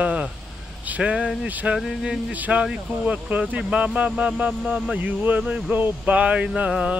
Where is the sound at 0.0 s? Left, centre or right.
Centre.